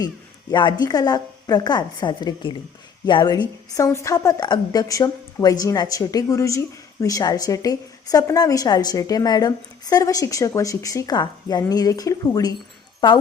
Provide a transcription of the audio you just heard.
आदी कला प्रकार साजरे केले. यावेळी संस्थापक अध्यक्ष वैजीनाथ शेटे गुरुजी, विशाल शेटे, सपना विशाल शेटे मॅडम, सर्व शिक्षक व शिक्षिका यांनी देखील फुगडी. पाऊल.